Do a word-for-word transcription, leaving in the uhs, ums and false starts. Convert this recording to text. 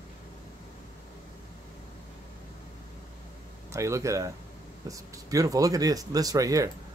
Oh, you look at that. It's beautiful. Look at this, this right here.